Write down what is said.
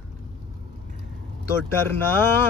तो डरना।